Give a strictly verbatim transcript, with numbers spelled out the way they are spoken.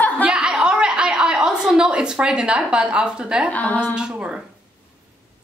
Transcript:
Yeah, I already, I, I also know it's Friday night, but after that, I wasn't sure.